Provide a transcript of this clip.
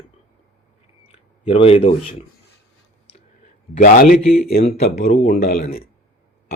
25వ వచనం. గాలికి ఎంత బరువు ఉండాలని.